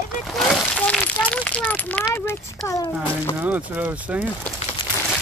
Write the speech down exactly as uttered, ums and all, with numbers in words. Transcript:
If it works, then it's almost like my rich color. I know, that's what I was saying.